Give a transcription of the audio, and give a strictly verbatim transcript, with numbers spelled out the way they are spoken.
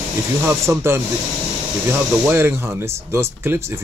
If you have sometimes, if you have the wiring harness, those clips, if